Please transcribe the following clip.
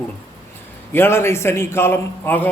ஏழரை சனி காலம் ஆக.